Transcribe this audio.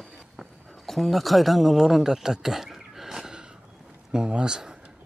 こんな階段登るんだったっけ。もうまず。